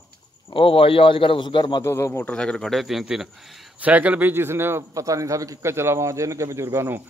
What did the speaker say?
ओ भाई, आजकल उस घर में दो दो मोटरसाइकिल खड़े, तीन तीन साइकिल भी, जिसने पता नहीं था भी किक्का चलावा, जिनके बुजुर्गों।